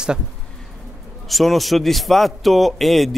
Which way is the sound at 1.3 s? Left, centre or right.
Centre.